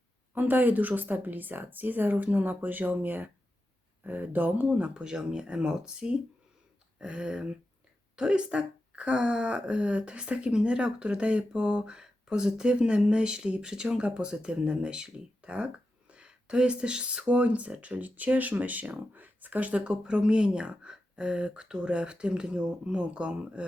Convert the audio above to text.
On daje dużo stabilizacji, zarówno na poziomie domu, na poziomie emocji. To jest taki minerał, który daje pozytywne myśli i przyciąga pozytywne myśli, tak? To jest też słońce, czyli cieszmy się z każdego promienia, które w tym dniu mogą